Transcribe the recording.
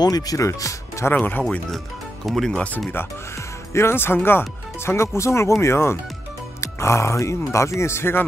좋은 입지를 자랑을 하고 있는 건물인 것 같습니다. 이런 상가 구성을 보면 나중에 세가